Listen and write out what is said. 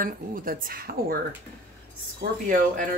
Ooh, the Tower. Scorpio energy.